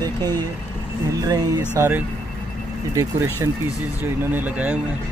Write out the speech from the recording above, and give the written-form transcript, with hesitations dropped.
देखें ये हिल रहे हैं ये सारे डेकोरेशन पीसेस जो इन्होंने लगाए हुए हैं।